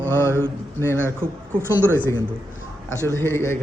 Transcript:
না, খুব খুব সুন্দর হয়েছে কিন্তু আসলে।